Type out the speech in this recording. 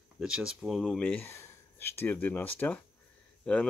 De ce spun lumii știri din astea? În